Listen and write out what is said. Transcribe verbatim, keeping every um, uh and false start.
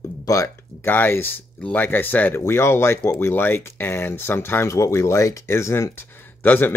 But guys, like I said, we all like what we like, and sometimes what we like isn't, doesn't